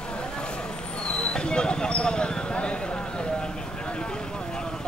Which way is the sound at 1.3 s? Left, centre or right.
Left.